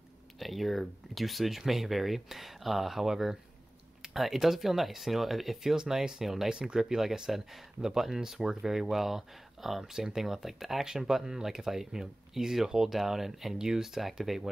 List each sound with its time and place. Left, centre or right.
0.4 s speech: centre